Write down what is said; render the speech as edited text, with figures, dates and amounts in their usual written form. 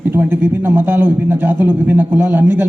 ఇటువంటి విభిన్న మతాలు, విభిన్న జాతులు, విభిన్న కులాలు అన్ని కలిసి.